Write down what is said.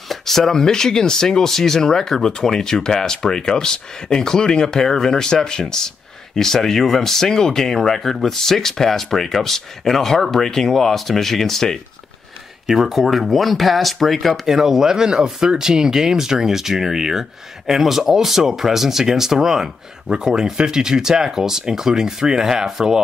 Set a Michigan single-season record with 22 pass breakups, including a pair of interceptions. He set a U of M single-game record with 6 pass breakups in a heartbreaking loss to Michigan State. He recorded one pass breakup in 11 of 13 games during his junior year and was also a presence against the run, recording 52 tackles, including 3.5 for loss.